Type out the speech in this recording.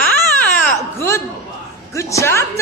Ah, good. Good job.